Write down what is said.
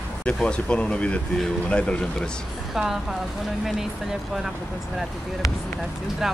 Lijepo vas je ponovno vidjeti u najdražem dresu. Hvala, hvala puno i mene isto lijepo napokon se vratiti u reprezentaciju. Zdravo.